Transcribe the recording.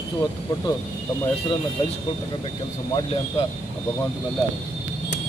ಒತ್ತು ಕೊಟ್ಟು ತಮ್ಮ ಹೆಸರನ್ನು ಗಳಿಸಿಕೊಳ್ತಕ್ಕಂಥ ಕೆಲಸ ಮಾಡಲಿ ಅಂತ ಭಗವಂತನಲ್ಲಿ ಹಾರೈಸ್ತೀನಿ.